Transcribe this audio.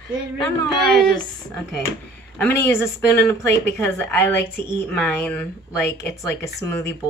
I don't know why I just, okay. I'm gonna use a spoon and a plate because I like to eat mine like it's like a smoothie bowl.